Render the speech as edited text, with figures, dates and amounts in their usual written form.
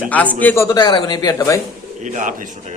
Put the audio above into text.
আজকে কত টাকা রাখবেন এই পেয়ারটা ভাই? এটা 2800 টাকা।